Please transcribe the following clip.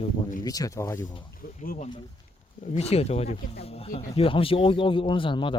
여기 보면 위치가 좋아가지고. 뭐 본다고? 위치가 좋아가지고. 여기 한 번씩 오는 사람마다.